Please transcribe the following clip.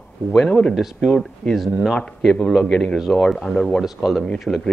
Whenever a dispute is not capable of getting resolved under what is called the mutual agreement,